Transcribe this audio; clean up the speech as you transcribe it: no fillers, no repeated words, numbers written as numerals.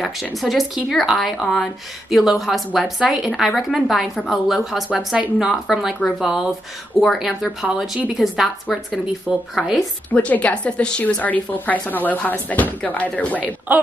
So just keep your eye on the Aloha's website, and I recommend buying from Aloha's website, not from like Revolve or Anthropologie, because that's where it's going to be full price, which I guess if the shoe is already full price on Aloha's, then you could go either way. All